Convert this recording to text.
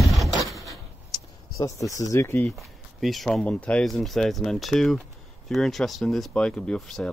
So that's the Suzuki Vstrom 1000 2002. If you're interested in this bike, it'll be up for sale.